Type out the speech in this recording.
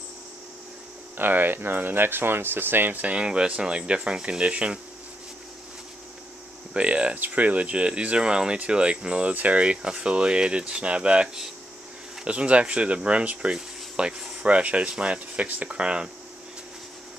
Alright, now the next one's the same thing, but it's in like different condition. But yeah, it's pretty legit. These are my only two like military affiliated snapbacks. This one's actually, the brim's pretty like fresh. I just might have to fix the crown.